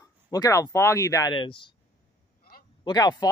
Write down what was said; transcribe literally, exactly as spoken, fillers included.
Look at how foggy that is. Look how foggy.